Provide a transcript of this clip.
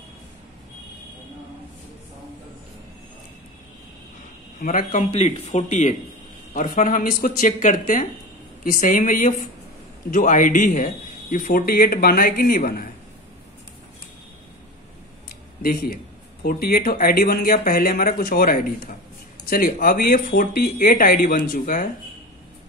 हमारा कंप्लीट 48। और फिर हम इसको चेक करते हैं कि सही में ये जो आईडी है ये 48 बना है कि नहीं बना है। देखिए 48 आईडी बन गया, पहले हमारा कुछ और आईडी था। चलिए अब ये 48 आईडी बन चुका है।